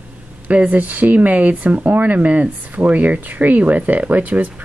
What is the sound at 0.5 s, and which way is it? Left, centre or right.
Speech, right.